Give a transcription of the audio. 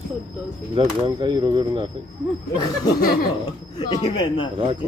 და ძალიან კაი რო ვერ ნახე. იმენა. რა.